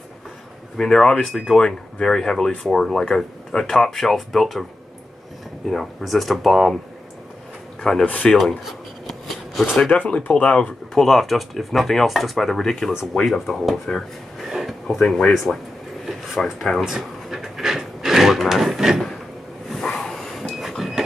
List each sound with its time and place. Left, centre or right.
0.7 s speech: centre
5.7 s speech: centre
8.0 s speech: left
9.6 s speech: centre
11.0 s speech: centre
14.5 s a sound: centre
15.3 s speech: centre
16.1 s a sound: centre
19.7 s a sound: centre